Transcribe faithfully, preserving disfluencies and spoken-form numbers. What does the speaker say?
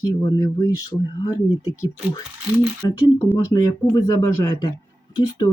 Які вони вийшли гарні, такі пухкі. Начинку можна, яку ви забажаєте. Тісто.